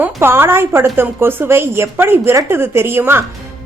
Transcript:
பாழாய்படுத்தும் கொசுவை எப்படி விரட்டுது தெரியுமா?